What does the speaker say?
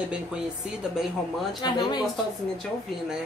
Bem conhecida, bem romântica, bem gostosinha de ouvir, né?